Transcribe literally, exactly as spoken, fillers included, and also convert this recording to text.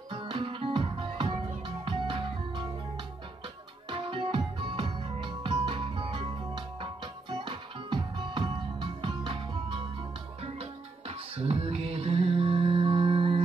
सुलगे दिल।